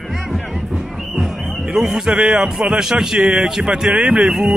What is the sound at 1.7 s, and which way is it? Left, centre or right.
A man's voice, centre.